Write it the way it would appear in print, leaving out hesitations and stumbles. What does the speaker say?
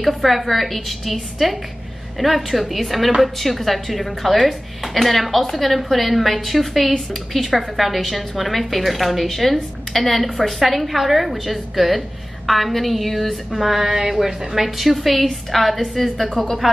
Makeup Forever HD Stick. I know I have two of these. I'm gonna put two because I have two different colors. And then I'm also gonna put in my Too Faced Peach Perfect Foundations, one of my favorite foundations. And then for setting powder, which is good, I'm gonna use my, where is it? My Too Faced, this is the Cocoa Powder.